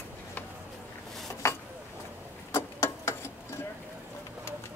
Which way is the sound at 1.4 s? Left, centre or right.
Left.